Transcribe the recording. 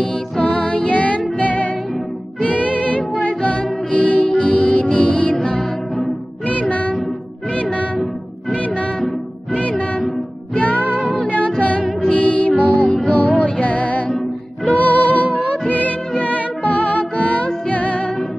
双眼飞，地会人意呢喃，呢喃，呢喃，呢喃，呢喃，雕梁成体梦若圆，路庭院八个弦。